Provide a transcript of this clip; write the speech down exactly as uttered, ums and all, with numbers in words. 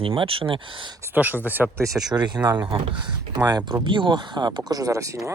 Німеччини, сто шістдесят тисяч оригінального має пробігу. Покажу зараз всі нюанси.